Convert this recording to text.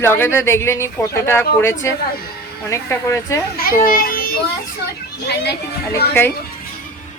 ব্লগে তো দেখলেনি কতটা করেছে, অনেকটা করেছে, তো অনেকটাই।